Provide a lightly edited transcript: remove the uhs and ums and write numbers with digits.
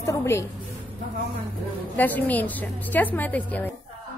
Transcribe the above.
Рублей. Даже меньше. Сейчас мы это сделаем.